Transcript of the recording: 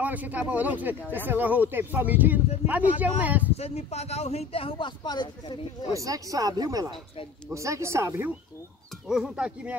Hora que você trabalhou não, você levou o tempo só medindo. Vai medir o mestre. Se me pagar, eu derrubo as paredes que você fizer. Você que sabe, viu, Melado? Você que sabe, viu? Vou juntar aqui minha.